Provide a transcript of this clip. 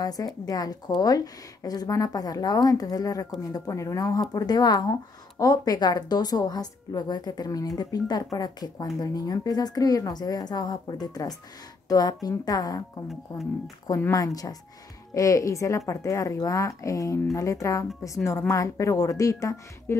Base de alcohol, esos van a pasar la hoja, entonces les recomiendo poner una hoja por debajo o pegar dos hojas luego de que terminen de pintar para que cuando el niño empiece a escribir no se vea esa hoja por detrás toda pintada como con manchas. Hice la parte de arriba en una letra pues normal pero gordita y